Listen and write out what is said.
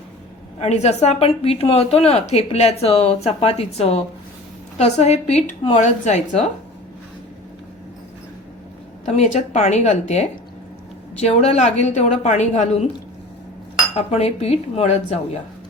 आणि जसं आपण पीठ मळतो ना थेपल्याचं, चपातीचं, तसं हे पीठ मळत जायचं. तर मी याच्यात पाणी घालते, जेवढं लागेल तेवढं पाणी घालून आपण हे पीठ मळत जाऊया.